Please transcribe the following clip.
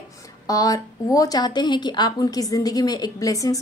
और वो चाहते हैं कि आप उनकी ज़िंदगी में एक ब्लेसिंग्स।